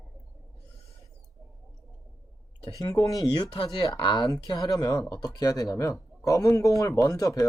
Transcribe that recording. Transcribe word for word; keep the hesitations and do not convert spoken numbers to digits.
자, 흰 공이 이웃하지 않게 하려면 어떻게 해야 되냐면 검은 공을 먼저 배열.